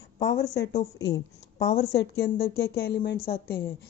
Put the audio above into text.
Power set of A, power set के अंदर क्या क्या एलिमेंट्स आते हैं?